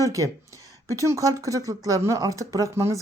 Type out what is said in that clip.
Diyor ki bütün kalp kırıklıklarını artık bırakmanız.